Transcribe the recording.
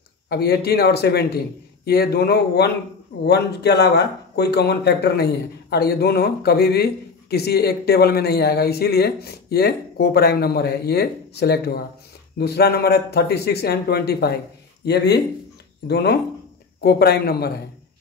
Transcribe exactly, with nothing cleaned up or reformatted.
अब एटीन और सेवेंटीन ये दोनों वन वन के अलावा कोई कॉमन फैक्टर नहीं है और ये दोनों कभी भी किसी एक टेबल में नहीं आएगा, इसीलिए ये को प्राइम नंबर है, ये सेलेक्ट हुआ। दूसरा नंबर है thirty six and twenty five, ये भी दोनों को प्राइम नंबर है।